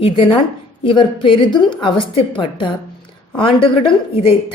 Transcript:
இதனால் இவர் பெரிதும் அவஸ்தைப்பட்டார். ஆண்டவரிடம் இதை